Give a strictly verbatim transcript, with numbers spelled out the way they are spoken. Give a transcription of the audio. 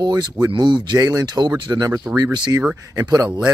Cowboys would move Jalen Tolbert to the number three receiver and put eleven.